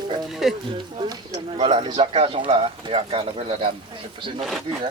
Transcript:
Voilà, les Akha sont là, hein, les Akha, la dame. C'est notre but. Hein.